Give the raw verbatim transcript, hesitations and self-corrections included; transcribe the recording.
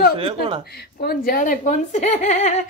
કોણ? કોણ જાણે કોણ છે.